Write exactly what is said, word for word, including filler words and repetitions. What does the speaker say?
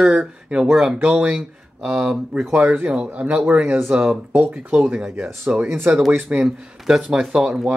You know, where I'm going um, requires, you know, I'm not wearing as uh, bulky clothing, I guess. So inside the waistband, that's my thought and why.